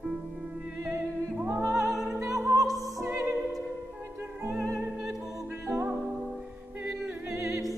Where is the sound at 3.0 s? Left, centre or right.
Right.